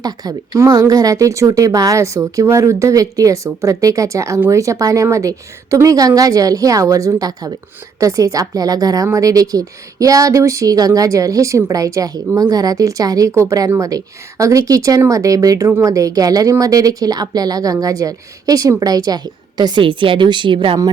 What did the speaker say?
टाकावे. मग घरातील छोटे बाळ असो किंवा वृद्ध व्यक्ती असो, प्रत्येकाच्या आंघोळीच्या पाण्यामध्ये तुम्ही गंगाजल हे आवर्जून टाकावे. तसेच आपल्याला घरामध्ये देखील या दिवशी गंगाजल हे शिंपडायचे आहे. मग घरातील चारही कोपऱ्यांमध्ये, अगदी किचनमध्ये, बेडरूममध्ये, गॅलरीमध्ये देखील आपल्याला गंगाजल हे शिंपडायचे आहे. तसेच या दिवशी ब्राह्मण.